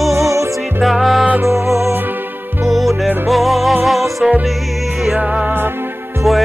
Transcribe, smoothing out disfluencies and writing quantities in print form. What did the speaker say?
Resucitado, un hermoso día fue.